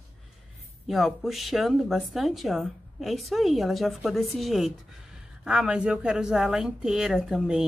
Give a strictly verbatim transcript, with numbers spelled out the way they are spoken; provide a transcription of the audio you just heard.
E, ó, puxando bastante, ó. É isso aí, ela já ficou desse jeito. Ah, mas eu quero usar ela inteira também.